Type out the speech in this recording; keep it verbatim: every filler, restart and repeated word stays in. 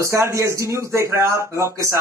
नमस्कार, D S D news देख रहे हैं आप, मैं आपके साथ।